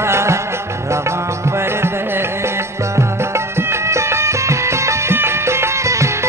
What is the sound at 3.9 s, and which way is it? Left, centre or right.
Music, right.